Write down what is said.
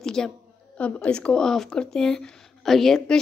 है। अब इसको ऑफ करते हैं। और ये।